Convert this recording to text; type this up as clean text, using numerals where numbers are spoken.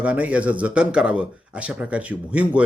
याचं जतन करावं अशा प्रकारची मोहीम.